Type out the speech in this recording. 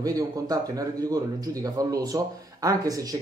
Vede un contatto in area di rigore e lo giudica falloso, anche se c'è.